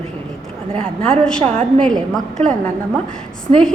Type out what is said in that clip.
ಹೇಳಿದರು. ಅಂದರೆ 16 ವರ್ಷ ಆದಮೇಲೆ ಮಕ್ಕಳನ್ನು ನಮ್ಮ ಸ್ನೇಹಿತ.